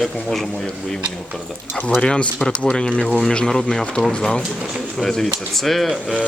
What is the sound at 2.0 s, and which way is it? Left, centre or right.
Speech, left.